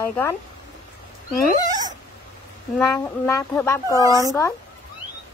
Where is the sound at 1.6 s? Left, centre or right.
Centre.